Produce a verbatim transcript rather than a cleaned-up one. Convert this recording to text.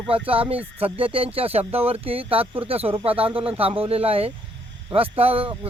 स्वरूपाचं आम्ही सध्या त्यांच्या शब्दावरती तात्पुरत्या स्वरूपात आंदोलन थांबवलेलं आहे. रस्ता.